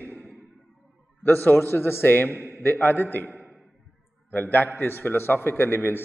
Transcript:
The source is the same, the Aditi. Well, that is philosophically we'll